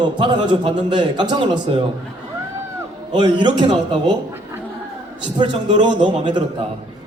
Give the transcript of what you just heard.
받아가지고 봤는데 깜짝 놀랐어요. 이렇게 나왔다고? 싶을 정도로 너무 마음에 들었다.